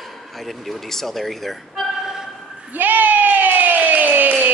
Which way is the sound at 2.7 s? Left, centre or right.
Right.